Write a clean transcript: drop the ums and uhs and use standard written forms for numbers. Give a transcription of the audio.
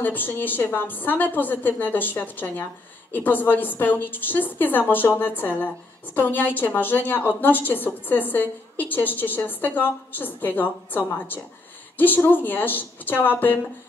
Przyniesie Wam same pozytywne doświadczenia i pozwoli spełnić wszystkie założone cele. Spełniajcie marzenia, odnoście sukcesy i cieszcie się z tego wszystkiego, co macie. Dziś również chciałabym